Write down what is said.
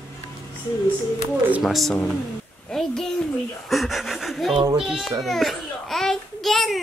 It's my son. Again. Oh, look, he's 7. Again.